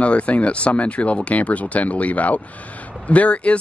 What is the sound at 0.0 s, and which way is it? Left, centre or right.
Speech, left.